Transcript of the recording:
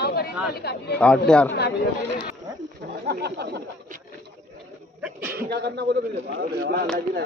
काट यार। क्या करना बोलो?